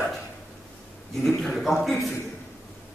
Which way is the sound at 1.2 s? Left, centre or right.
Centre.